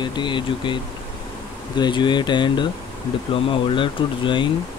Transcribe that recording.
Educate graduate and diploma holder to join.